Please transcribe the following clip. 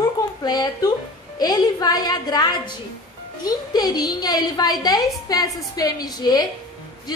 Por completo, ele vai a grade inteirinha, ele vai 10 peças PMG,